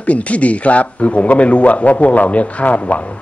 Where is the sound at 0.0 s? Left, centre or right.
Left.